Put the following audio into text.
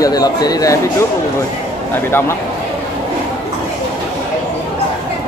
Giờ thì Lập sẽ đi ra phía trước luôn mọi người, tại vì đông lắm.